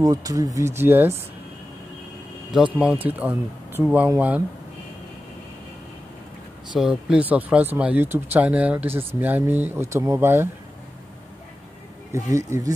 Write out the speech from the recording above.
203 VGS, just mount it on 211. So please subscribe to my YouTube channel. This is Miami Automobile. If this